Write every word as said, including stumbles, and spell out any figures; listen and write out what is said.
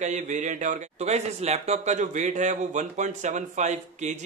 का ये वेरिएंट है। और तो गाइस इस लैपटॉप का जो वेट है वो one point seven five K G.